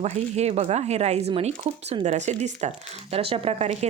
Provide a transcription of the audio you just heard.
हे बघा, हे राईज मणी खूप सुंदर असे दिसतात. तर अशा प्रकारे हे.